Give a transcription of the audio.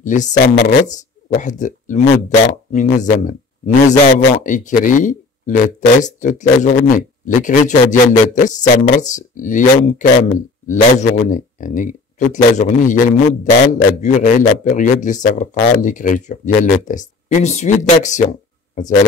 اللي استمرت واحد المدة من الزمن. Nous avons écrit le test toute la journée. L'écriture ديال le test استمرت اليوم كامل. La journée يعني toute la journée هي المدة، la durée، la période اللي استغرقها l'écriture ديال le test. Une suite d'actions. مثلا.